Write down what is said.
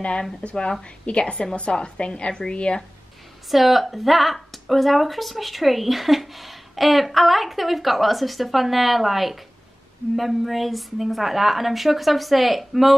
B&M as well. You get a similar sort of thing every year. So that was our Christmas tree. I like that we've got lots of stuff on there, like memories and things like that. And I'm sure, because obviously